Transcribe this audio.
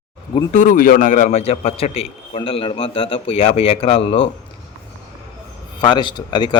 గుంటూరు విజయవాడ నగరాల మధ్య పచ్చటి కొండల నడుమ దాదాపు 50 ఎకరాల్లో ఫారెస్ట్ అధికారులు.